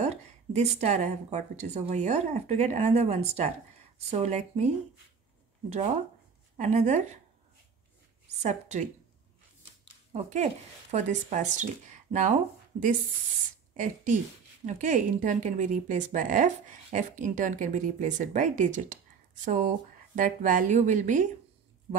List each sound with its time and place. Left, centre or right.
0.0 s a woman's voice: right
6.5 s a woman's voice: right
8.4 s a woman's voice: right
10.1 s speech: right
13.7 s speech: right